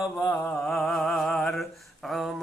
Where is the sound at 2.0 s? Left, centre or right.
Centre.